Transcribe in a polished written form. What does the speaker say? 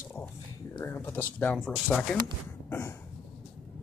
Off here, and put this down for a second.